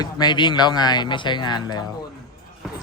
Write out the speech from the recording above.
ไม่วิ่งแล้วไง ไม่ใช้งานแล้ว